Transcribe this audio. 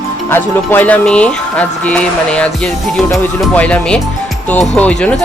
আজ হলো 1 মে, আজকে মানে আজকের ভিডিওটা হয়েছিল 1 মে, তো ওই জন্য।